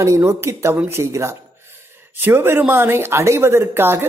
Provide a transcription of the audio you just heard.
நோக்கி தவம் செய்கிறார். சிவபெருமானை அடைவதற்காக.